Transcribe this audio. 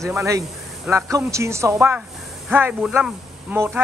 Dưới màn hình là 0963 245 1.